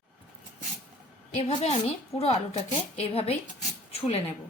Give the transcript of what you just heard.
এভাবে আমি পুরো আলুটাকে এইভাবেই ছুলে নেব।